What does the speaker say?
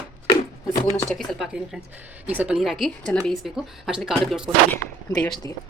ಒಂದು ಸ್ಪೂನ್ ಅಷ್ಟಕ್ಕೆ ಸ್ವಲ್ಪ ಹಾಕಿದ್ದೀನಿ ಫ್ರೆಂಡ್ಸ್. ಈಗ ಸ್ವಲ್ಪ ನೀರು ಹಾಕಿ ಚೆನ್ನಾಗಿ ಬೇಯಿಸಬೇಕು. ಅಷ್ಟೊತ್ತಿಗೆ ಖಾರಕ್ಕೆ ಜೋಡಿಸ್ಕೊತೀನಿ ಬೇಯೋಷ್ಟೊತ್ತಿಗೆ.